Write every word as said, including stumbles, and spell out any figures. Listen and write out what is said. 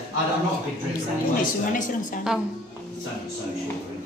I'm not a big drinker anyway. Nice, nice lang sana. Oh. It's only a social drink.